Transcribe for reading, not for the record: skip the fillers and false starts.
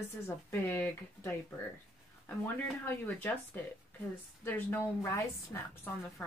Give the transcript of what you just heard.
This is a big diaper. I'm wondering how you adjust it because there's no rise snaps on the front.